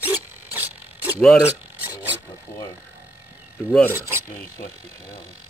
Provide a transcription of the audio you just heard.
Rudder. It worked before. The rudder. When you switch the channel.